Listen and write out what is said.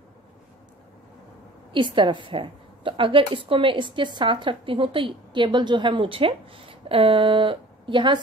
इस तरफ है। तो अगर इसको मैं इसके साथ रखती हूँ तो केबल जो है मुझे यहाँ।